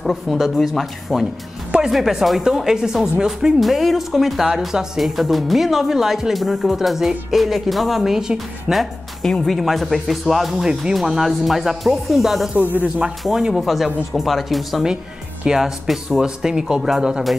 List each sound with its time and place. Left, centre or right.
0.0 s speech: centre
9.2 s speech: centre
12.5 s speech: right
13.2 s speech: centre